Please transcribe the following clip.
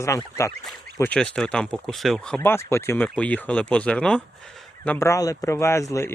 Зранку так почистив там, покусив хабас, потім ми поїхали по зерно, набрали, привезли.